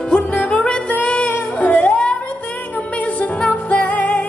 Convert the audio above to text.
When everything means nothing.